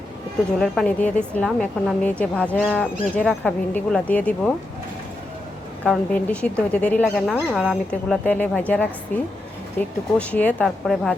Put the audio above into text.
একটু ঝোলের পানি দিয়ে দিয়েছিলাম। এখন আমি এই যে ভেজে রাখা ভেন্ডিগুলো দিয়ে দিব, কারণ ভেন্ডি সিদ্ধ হতে দেরি লাগে না। আর আমি তো এগুলো তেলে ভাজা রাখছি, একটু কষিয়ে তারপরে।